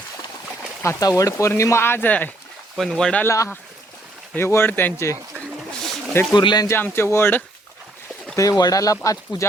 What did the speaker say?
आता वड पौर्णिमा आज आहे, पण वडाला हे वड त्यांचे, हे कुर्ल्यांचे आमचे वड, ते वडाला आज पूजा.